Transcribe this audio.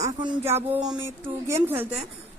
এখন যাব আমি একটু গেম খেলতে।